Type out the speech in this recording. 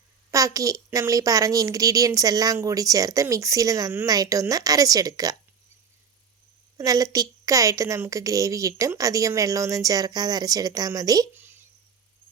ബാക്കി നമ്മൾ ഈ പറഞ്ഞ ഇൻഗ്രീഡിയൻസ് എല്ലാം കൂടി ചേർത്ത് മിക്സിയിൽ നന്നായിട്ടൊന്ന് അരച്ചെടുക്കുക. നല്ല തിക്കായിട്ട് നമുക്ക് ഗ്രേവി കിട്ടും. അധികം വെള്ളമൊന്നും ചേർക്കാതെ അരച്ചെടുത്താൽ മതി.